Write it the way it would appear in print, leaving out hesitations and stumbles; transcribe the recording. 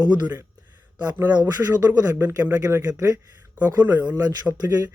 বহু দূরে। তো আপনারা অবশ্যই সতর্ক থাকবেন ক্যামেরা কেনার ক্ষেত্রে। কখনোই অনলাইন শপ থেকে।